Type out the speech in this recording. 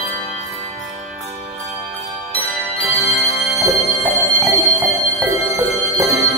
(no speech)